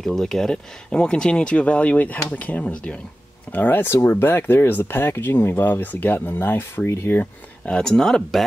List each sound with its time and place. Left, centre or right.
0.0 s speech: centre; by 3.0 s left
3.5 s speech: left
3.8 s speech: left
5.7 s speech: left
7.7 s speech: centre